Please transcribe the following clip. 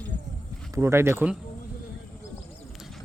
পুরোটাই দেখুন।